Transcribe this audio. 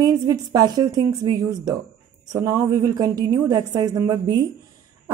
Means with special things we use the. So now we will continue the exercise number B.